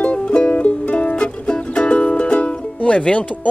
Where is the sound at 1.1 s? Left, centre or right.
Left.